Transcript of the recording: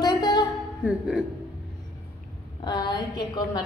Contenta? Ay, qué con.